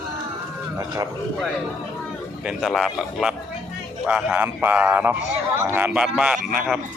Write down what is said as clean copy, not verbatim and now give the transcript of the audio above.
นะครับ เป็นตลาดรับ อาหารป่าเนาะอาหารบ้านๆนะครับ